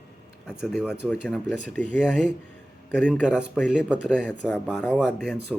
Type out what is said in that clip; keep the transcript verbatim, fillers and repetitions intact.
आजचं देवाचं वचन आपल्यासाठी हे आहे, करिंथकरांस पहिले पत्र ह्याचा बारावा अध्याय.